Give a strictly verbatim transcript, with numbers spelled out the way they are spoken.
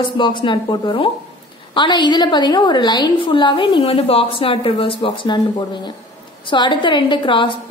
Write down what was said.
Box not போட்டு வரும். ஆனால் இதில் பார்த்தீங்கன்னா ஒரு லைன் ஃபுல்லாகவே நீங்கள் வந்து box not reverse box நாட்னு போடுவீங்க. ஸோ அடுத்த ரெண்டு கிராஸ்.